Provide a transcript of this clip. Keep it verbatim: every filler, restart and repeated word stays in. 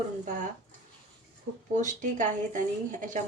करून पहा, खूप पौष्टिक आहेत आणि याच्या.